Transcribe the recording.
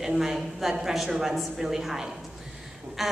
And my blood pressure runs really high.